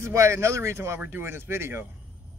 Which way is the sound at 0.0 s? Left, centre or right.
Right.